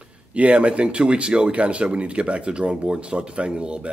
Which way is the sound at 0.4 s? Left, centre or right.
Right.